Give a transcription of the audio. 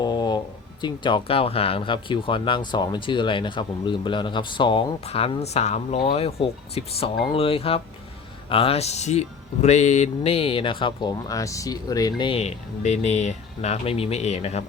จิ้งจอกเก้าหางนะครับคิวคอนร่าง2มันชื่ออะไรนะครับ ผมลืมไปแล้วนะครับ 2,362 เลยครับ อาชิเรเน่นะครับผมอาชิเรเน่เดเนนะไม่มีไม่เอกนะครับ